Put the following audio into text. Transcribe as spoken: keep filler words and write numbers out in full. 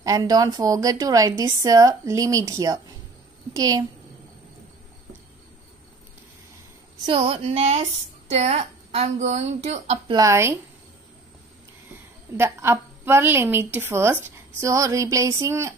And don't forget to write this uh, limit here. Okay. So next uh, I'm going to apply the upper limit first. So replacing